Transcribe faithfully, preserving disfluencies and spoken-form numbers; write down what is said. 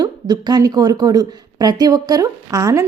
దుఃఖాన్ని కోరుకోడు. ప్రతి ఒక్కరూ ఆనంద.